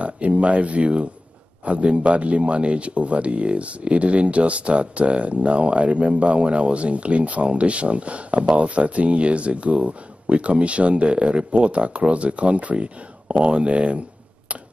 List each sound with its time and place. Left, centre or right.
0.0 s speech: right